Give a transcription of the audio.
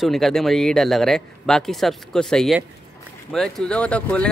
नहीं कर दे, मुझे ये डर लग रहा है। बाकी सब कुछ सही है। मुझे चूज़ों को तो खोलने।